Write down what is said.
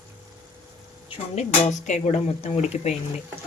చూడండి, దోసకాయ కూడా మొత్తం ఉడికిపోయింది.